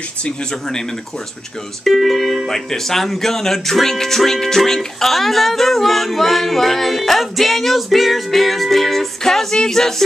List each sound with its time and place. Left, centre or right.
0.2 s speech: centre
1.9 s speech: centre